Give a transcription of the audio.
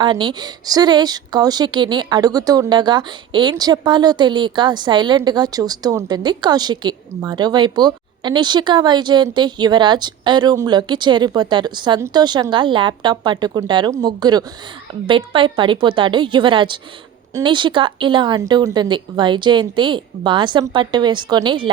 అని సురేష్ కౌశికిని అడుగుతూ ఉండగా ఏం చెప్పాలో తెలియక సైలెంట్గా చూస్తూ ఉంటుంది కౌశికి. మరోవైపు నిషిక, వైజయంతి, యువరాజ్ రూమ్లోకి చేరిపోతారు. సంతోషంగా ల్యాప్టాప్ పట్టుకుంటారు ముగ్గురు. బెడ్పై పడిపోతాడు యువరాజ్. నిషిక ఇలా అంటూ ఉంటుంది, వైజయంతి బాసం పట్టు వేసుకొని.